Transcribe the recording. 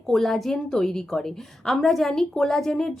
Collagen তৈরি করে। আমরা জানি কোলাজেনের